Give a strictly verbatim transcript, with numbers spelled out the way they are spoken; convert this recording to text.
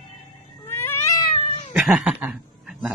Nah.